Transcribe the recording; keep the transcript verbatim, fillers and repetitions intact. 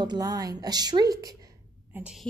Line, a shriek, and he.